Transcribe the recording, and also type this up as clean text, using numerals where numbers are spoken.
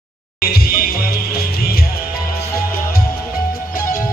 जीवन दिया।